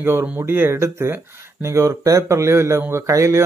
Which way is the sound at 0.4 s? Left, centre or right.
Right.